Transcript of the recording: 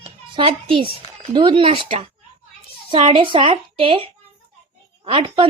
7:30 दूध नाश्ता. 7:30 ते 8:15.